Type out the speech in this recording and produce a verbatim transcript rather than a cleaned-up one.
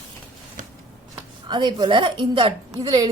அதே போல இந்த இதுல.